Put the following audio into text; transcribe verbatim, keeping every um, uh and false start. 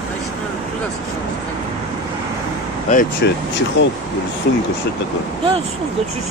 Значит, надо туда сначала сходить. А это что, чехол или сумка, что такое? Да, сумка чуть-чуть.